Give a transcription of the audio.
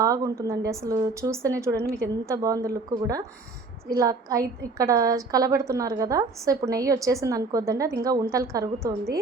బాగుంటుందండి అసలు. చూస్తేనే చూడండి మీకు ఎంత బాగుందో లుక్ కూడా. ఇలా ఇక్కడ కలబెడుతున్నారు కదా, సో ఇప్పుడు నెయ్యి వచ్చేసింది అనుకోద్దండి, అది ఇంకా ఉంటలు కరుగుతుంది.